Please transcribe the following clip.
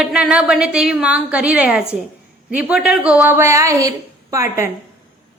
ઘટના ન બને તેવી માંગ કરી રહ્યા છે. રિપોર્ટર ગોવાભાઈ આહિર, પાટણ.